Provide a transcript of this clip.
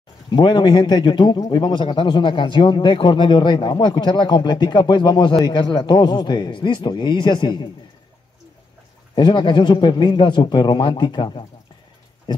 Bueno, mi gente de YouTube, hoy vamos a cantarnos una canción de Cornelio Reyna. Vamos a escucharla completica, pues vamos a dedicársela a todos ustedes. Listo, y dice así. Es una canción súper linda, súper romántica.